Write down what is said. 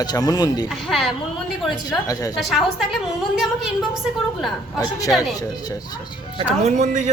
আচ্ছা, মুনমুনদি। হ্যাঁ, মুনমুনদি করেছিল। আচ্ছা। তা সাহস থাকলে মুনমুনদি আমাকে ইনবক্সে করুক না, অসুবিধা নেই। আচ্ছা। আচ্ছা, মুনমুনদি।